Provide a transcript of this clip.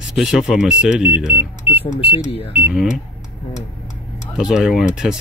Special for Mercedes 的。 This for Mercedes 啊。嗯。嗯。 That's why I want to test.